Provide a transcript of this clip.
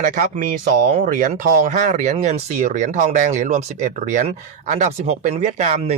นะครับมี 2 เหรียญทอง 5 เหรียญเงิน 4 เหรียญทองแดงเหรียญรวม 11 เหรียญ อันดับ 16 เป็นเวียดนาม